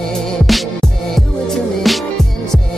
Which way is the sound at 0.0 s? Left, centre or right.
Centre.